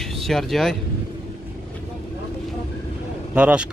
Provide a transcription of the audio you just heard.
CRDI. Нарашка.